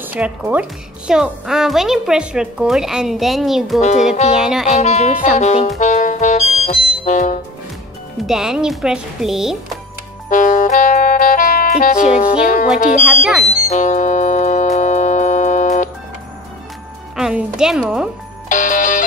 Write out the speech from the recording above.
Record. So when you press record and then you go to the piano and do something, then you press play, it shows you what you have done. And demo.